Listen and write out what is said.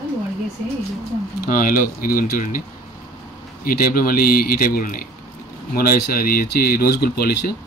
Hello, ఇది చూడండి. ఈ టైప్లో మళ్ళీ ఈ టైప్ కూడా ఉన్నాయి. మొనాయిస్ అది వచ్చి rose gold polish.